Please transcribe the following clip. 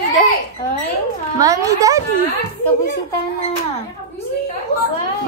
Mommy, Daddy. Kabusita na. Why?